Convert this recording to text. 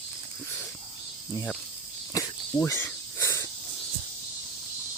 นี่ครับ อุ้ย